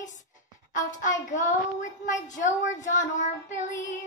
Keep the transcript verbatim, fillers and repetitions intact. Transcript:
Out I go with my Joe or John or Billy.